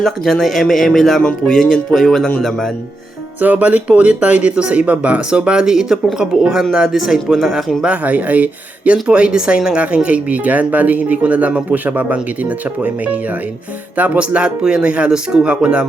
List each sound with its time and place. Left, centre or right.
0.0 s speech: centre
1.2 s speech: centre
3.4 s speech: right; by 7.3 s centre
8.0 s speech: right
9.0 s speech: right
14.2 s speech: right